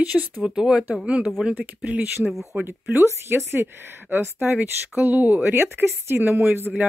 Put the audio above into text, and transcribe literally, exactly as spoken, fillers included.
Количеству, то это, ну, довольно-таки прилично выходит. Плюс, если ставить шкалу редкостей, на мой взгляд,